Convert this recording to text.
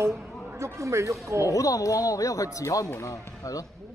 喐都未喐過。冇好多冇 warm up，因為佢遲開門啊，係咯。